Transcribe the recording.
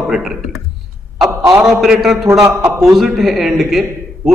Operator की। अब और ऑपरेटर थोड़ा अपोजिट है एंड के, वो।